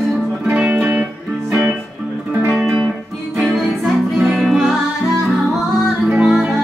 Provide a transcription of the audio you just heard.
You knew exactly what I wanted, what